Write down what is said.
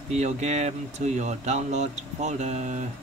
Your game to your download folder.